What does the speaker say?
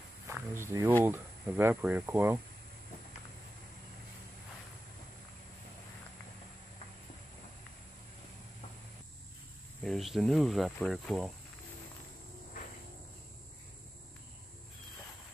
There's the old evaporator coil. Here's the new evaporator coil.